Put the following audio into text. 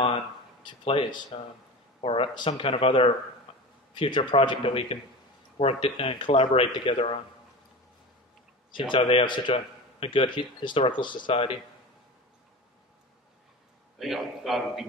On to place, or some kind of other future project that we can work and collaborate together on. Since they have such a good historical society. I thought it'd be